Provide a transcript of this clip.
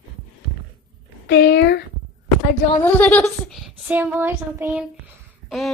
There. I draw the little symbol or something. And